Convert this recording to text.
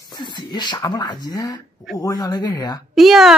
这自己傻不拉几的，我要来干谁啊？哎呀。